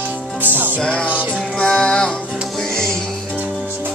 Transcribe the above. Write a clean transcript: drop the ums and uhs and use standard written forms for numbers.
1,000 miles away.